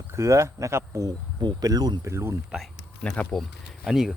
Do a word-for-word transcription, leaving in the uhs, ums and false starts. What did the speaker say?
เขือนะครับปลูกปลูกเป็นรุ่นเป็นรุ่นไปนะครับผมอันนี้